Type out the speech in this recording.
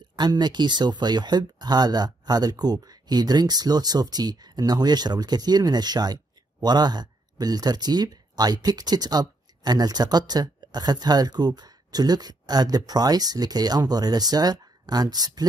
عمك سوف يحب هذا الكوب. He drinks lots of tea، إنه يشرب الكثير من الشاي. وراها بالترتيب I picked it up، أنا التقطته، أخذت هذا الكوب، to look at the price، لكي أنظر إلى السعر، and.